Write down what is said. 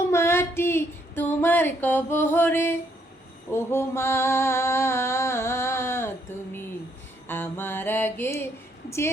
মাটি তোমার কবরে, ওহো মা তুমি আমার আগে। যে।